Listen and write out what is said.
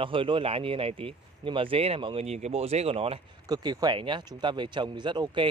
Nó hơi lỗi lá như thế này tí, nhưng mà rễ này mọi người nhìn cái bộ rễ của nó này, cực kỳ khỏe nhá. Chúng ta về trồng thì rất ok.